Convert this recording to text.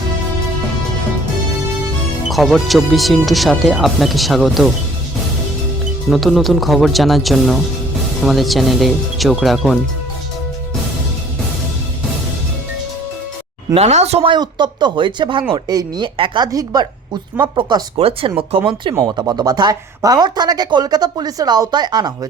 খবর 24 ইন্টুর সাথে আপনাকে স্বাগত। নতুন নতুন খবর জানার জন্য আমাদের চ্যানেলে চোখ রাখুন। নানা সময় উত্তপ্ত হয়েছে ভাঙড়। এই নিয়ে একাধিকবার উষ্মা প্রকাশ করেছেন মুখ্যমন্ত্রী মমতা বন্দ্যোপাধ্যায়। ভাঙড় থানাকে কলকাতা পুলিশের আওতায় আনা হয়েছে।